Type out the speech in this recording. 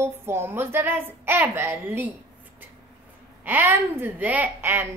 Formers that has ever lived. And the end.